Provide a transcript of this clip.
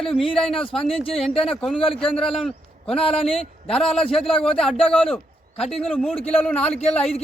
మీరైనా స్పందించి వెంటనే కొనుగోలు కేంద్రాలను కొనాలని, ధరల చేతిలోకి పోతే అడ్డగోలు కటింగులు 3 కిలోలు 4 కిలోలు 5.